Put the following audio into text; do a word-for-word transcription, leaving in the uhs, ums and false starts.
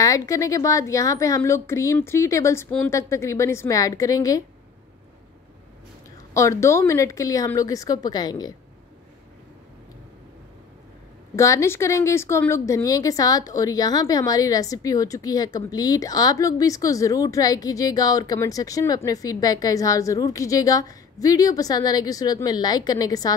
Add करने के बाद यहाँ पे हम लोग cream three table spoon तक तकरीबन इसमें ऐड करेंगे और दो मिनट के लिए हम लोग इसको पकाएंगे। गार्निश करेंगे इसको हम लोग धनिए के साथ। और यहाँ पे हमारी रेसिपी हो चुकी है कंप्लीट। आप लोग भी इसको ज़रूर ट्राई कीजिएगा और कमेंट सेक्शन में अपने फीडबैक का इजहार ज़रूर कीजिएगा। वीडियो पसंद आने की सूरत में लाइक करने के साथ।